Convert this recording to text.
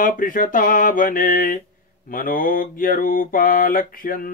पृषता वने मनोज्ञरूपा लक्ष्यन्ते।